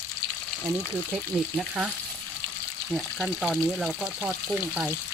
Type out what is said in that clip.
อันนี้คือเทคนิคนะคะ เนี่ยขั้นตอนนี้เราก็ทอดกุ้งไป